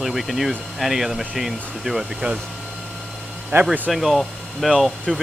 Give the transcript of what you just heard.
We can use any of the machines to do it because every single mill, 2